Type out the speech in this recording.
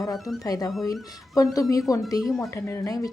व्यवहारातून फायदा होईल, पण तुम्ही कोणतेही मोठा निर्णय.